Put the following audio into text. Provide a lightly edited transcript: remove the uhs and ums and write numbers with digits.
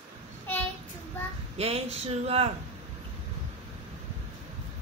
Yeshua. Yeshua.